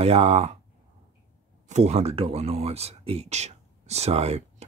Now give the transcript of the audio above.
They are $400 knives each. So